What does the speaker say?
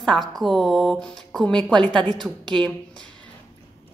Sacco come qualità di trucchi.